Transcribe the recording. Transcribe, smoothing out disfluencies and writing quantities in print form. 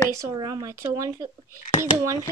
Race-O-Rama. He's a 1.